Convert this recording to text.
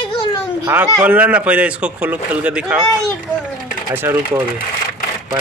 हाँ खोलना ना, पहले इसको खोलो, खोल के दिखाओ। अच्छा रुको अभी।